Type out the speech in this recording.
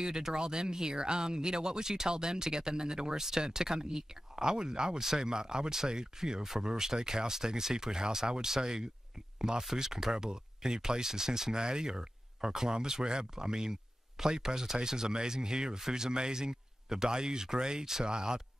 To draw them here. What would you tell them to get them in the doors to come and eat here? I would say, you know, for River Steakhouse, Steak and Seafood House, I would say my food's comparable to any place in Cincinnati or Columbus. We have, I mean, plate presentation's amazing here. The food's amazing. The value's great. So I